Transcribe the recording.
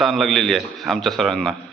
ताण लागलेली आहे आमच्या सरांना.